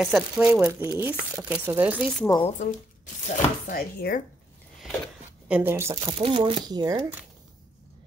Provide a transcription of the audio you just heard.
I said play with these. Okay, so there's these molds. I'm set them aside here. And there's a couple more here.